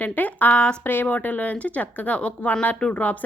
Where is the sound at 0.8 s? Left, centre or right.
Left.